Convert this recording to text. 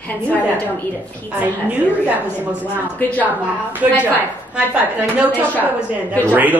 Hence why we don't eat at Pizza Hut. I knew that was the most expensive. Wow. Good job, Mom. Good job. High five. High five. And I know Taco Bell was in. Great.